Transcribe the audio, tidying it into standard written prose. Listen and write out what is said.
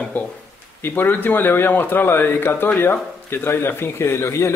Y por último les voy a mostrar la dedicatoria que trae la Esfinge de los Hielos.